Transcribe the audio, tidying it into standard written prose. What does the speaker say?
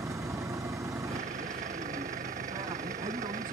Hij moet nog niet.